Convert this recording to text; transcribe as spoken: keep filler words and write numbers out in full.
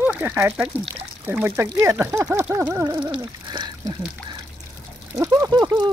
ចេះហែលទឹកចេះមុជទឹកទៀត។